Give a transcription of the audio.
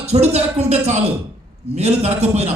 చెడు జరగకుంటే చాలు, మేలు జరగకపోయినా.